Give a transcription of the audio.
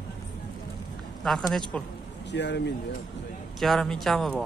Narxi nechi pul? 2,5 ming deyapmiz. 2,5 ming kami bor.